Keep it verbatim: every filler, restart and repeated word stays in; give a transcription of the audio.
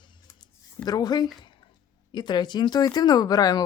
Другий і третій. Інтуїтивно вибираємо.